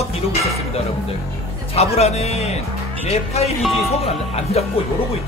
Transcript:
이러고 있었습니다, 여러분들. 잡으라는 내 파일이지 속을 안 잡고 이러고.